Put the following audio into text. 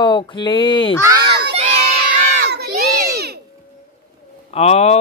ओखली। औ।